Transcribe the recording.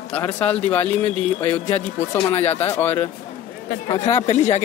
हर साल दिवाली में अयोध्या दीपोत्सव मनाया जाता है और हाँ, खराब कर लीजिए।